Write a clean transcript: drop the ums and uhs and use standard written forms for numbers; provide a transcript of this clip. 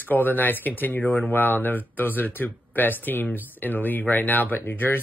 Golden Knights continue doing well, and those are the two best teams in the league right now. But New Jersey